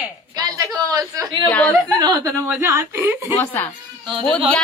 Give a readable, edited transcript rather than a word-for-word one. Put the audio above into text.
କାଲ୍ ଦେଖବ ବୋଲସୁ। ଇନ ବସି ରହ ତ ମଜା ଆତି। ବସା। ବହୁତ ଜ୍ଞାନ।